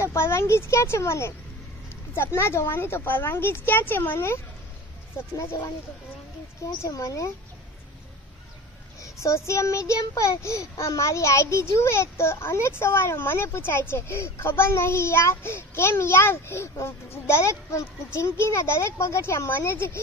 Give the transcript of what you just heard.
પરવાનગી જ ક્યાં છે મને? સપના જોવાની તો પરવાનગી જ ક્યાં છે મને? સપના જોવાની તો પરવાનગી જ ક્યાં છે મને? સોશિયલ મીડિયા પર મારી આઈડી જુએ તો અનેક સવાલો મને પૂછાય છે. ખબર નહીં યાર, કેમ યાર, દરેક જિંદગીના દરેક પગથિયા મને જ.